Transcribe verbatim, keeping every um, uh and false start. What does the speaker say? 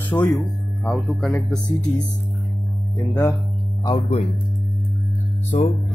Show you how to connect the C Ts in the outgoing. So.